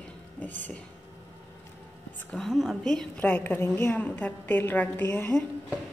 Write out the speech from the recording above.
ऐसे इसको हम अभी फ्राई करेंगे। हम उधर तेल रख दिया है।